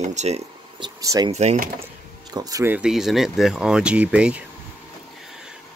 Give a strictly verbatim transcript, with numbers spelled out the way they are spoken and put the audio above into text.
Isn't it? Same thing. It's got three of these in it, the R G B.